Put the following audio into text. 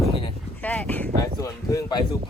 ใช่ ไปสวนพึ่งไปสุ